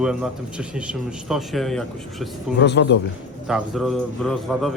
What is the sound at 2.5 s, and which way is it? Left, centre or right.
Speech, left.